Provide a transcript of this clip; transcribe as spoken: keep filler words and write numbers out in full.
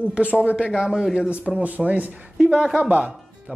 O pessoal vai pegar a maioria das promoções e vai acabar. Tá?